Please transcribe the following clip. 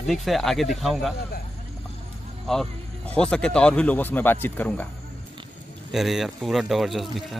नज़दीक से आगे दिखाऊंगा और हो सके तो और भी लोगों से मैं बातचीत करूंगा। अरे यार पूरा जबरदस्त दिख रहा है।